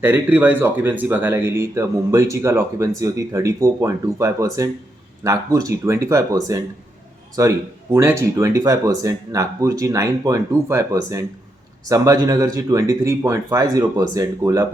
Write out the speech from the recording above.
Territory wise occupancy बघायला गेली तर मुंबईची काल ऑक्युपन्सी होती 34.25%, नागपूरची 25%, सॉरी, पुण्याची 25%, नागपूरची 9.25%, संभाजीनगरची 23.50%, कोल्हापूर.